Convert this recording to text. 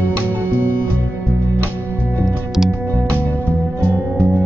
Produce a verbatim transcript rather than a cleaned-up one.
(no speech)